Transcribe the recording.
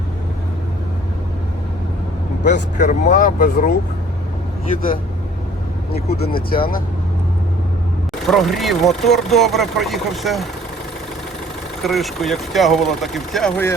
Без керма, без рук. Їде, нікуди не тяне. Прогрів мотор добре, проїхався. Кришку як втягувало, так і втягує.